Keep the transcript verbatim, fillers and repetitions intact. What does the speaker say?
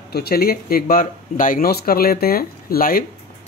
तो चलिए एक बार डायग्नोस कर लेते हैं लाइव।